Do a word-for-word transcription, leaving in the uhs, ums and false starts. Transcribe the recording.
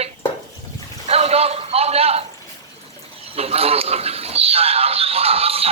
ท่านผู้ชมพร้อมแล้ว ใช่ครับ